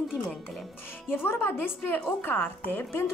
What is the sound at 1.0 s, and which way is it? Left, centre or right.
Speech, left.